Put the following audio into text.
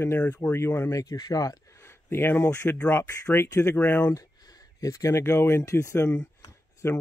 There is where you want to make your shot. The animal should drop straight to the ground. It's going to go into some